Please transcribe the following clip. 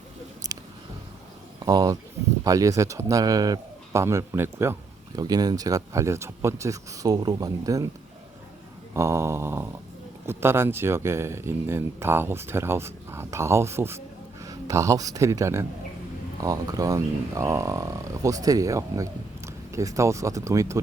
발리에서의 첫날 밤을 보냈고요. 여기는 제가 발리에서 첫 번째 숙소로 만든 꾸따란 지역에 있는 다 호스텔 하우스, 아, 다하우스텔이라는 그런 호스텔이에요. 그러니까 게스트하우스 같은.